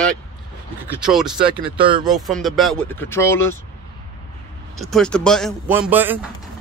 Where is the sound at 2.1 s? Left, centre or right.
Centre.